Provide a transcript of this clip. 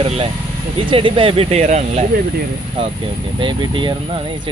അല്ലേ? ഈ ചെടി ബേബി ടിയർ ആണല്ലേ? Baby tear. Okay, baby tear എന്നാണ് ഈ.